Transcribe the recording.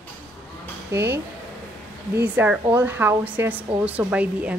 Okay? These are all houses also by the